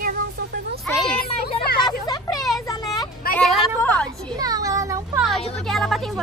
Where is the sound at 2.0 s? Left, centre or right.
Centre.